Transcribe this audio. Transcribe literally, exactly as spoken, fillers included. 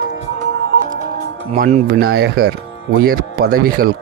மண் விநாயகர் உயர் பதவிகள்.